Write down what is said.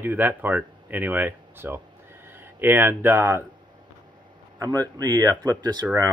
Do that part anyway. So, and I'm let me flip this around.